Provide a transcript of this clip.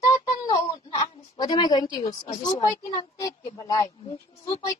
Tatang naanus. What am I going to use? Oh, this one. Isu pay ti nangteg ti balay. Isu pay.